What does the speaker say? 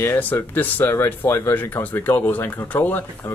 Yeah, so this Ready to Fly version comes with goggles and controller, and we're